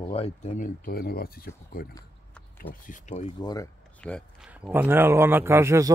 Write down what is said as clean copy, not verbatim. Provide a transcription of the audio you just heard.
Ovaj temelj, to je na Vasića pokojnog. To si stoji gore, sve. Pa ne, ali ona kaže za